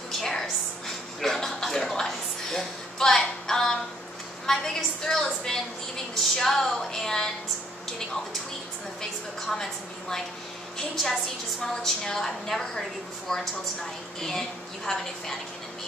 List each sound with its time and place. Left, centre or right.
0.2 s a sound: centre
4.5 s a woman's voice: centre
9.5 s a woman's voice: centre
14.9 s a woman's voice: centre